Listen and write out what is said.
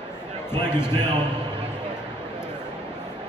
Flag is down.